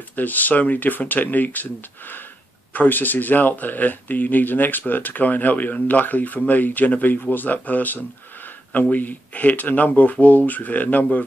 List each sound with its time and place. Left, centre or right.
0.1 s speech: left